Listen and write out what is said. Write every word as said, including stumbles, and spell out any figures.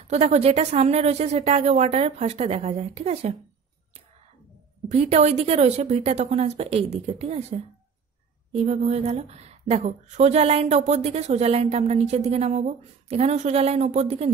তো দেখো, যেটা সামনে রয়েছে সেটা আগে ওয়াটারের ফার্স্টটা দেখা যায়, ঠিক আছে? ভিটা ওই দিকে রয়েছে, ভিটা তখন আসবে এই দিকে, ঠিক আছে? এইভাবে হয়ে গেল। দেখো, সোজা লাইনটা ওপর দিকে, সোজা লাইনটা আমরা নিচের দিকে নামাবো। এখানেও সোজা লাইন ওপর দিকে।